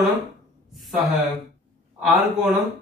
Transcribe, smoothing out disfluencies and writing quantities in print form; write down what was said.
சக ஆறுகோணம்.